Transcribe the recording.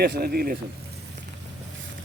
আসেন, এদিকে নিয়ে আসেন।